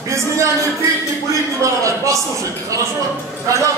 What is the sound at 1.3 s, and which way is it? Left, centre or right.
A man's voice, right.